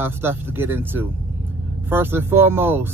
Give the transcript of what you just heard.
Stuff to get into. First and foremost,